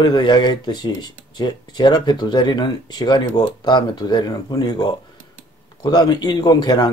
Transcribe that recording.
전에도 이야기했듯이 제일 앞에 두 자리는 시간이고 다음에 두 자리는 분이고 그 다음에 10 계란.